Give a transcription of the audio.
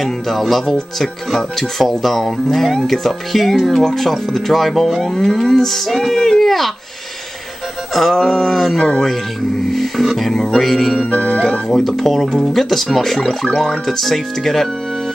Level to fall down. And get up here, watch out for the dry bones. Yeah! And we're waiting. And we're waiting. Gotta avoid the Podoboo. Get this mushroom if you want. It's safe to get it.